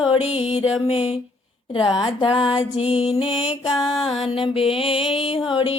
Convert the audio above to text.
હોળી રમે. રાધાજીને કાન બે હોળી.